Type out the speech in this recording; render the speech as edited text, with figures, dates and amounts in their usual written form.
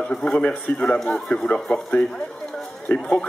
Je vous remercie de l'amour que vous leur portez et proclame.